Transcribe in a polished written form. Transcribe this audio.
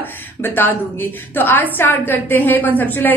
बता दूंगी। तो आज स्टार्ट करते हैं।